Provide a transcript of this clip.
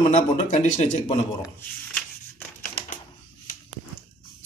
நம்ம என்ன பண்ணுறோம், கண்டிஷனை செக் பண்ண போகிறோம்.